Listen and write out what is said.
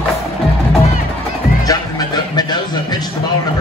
Jonathan Mendoza pitches the ball to number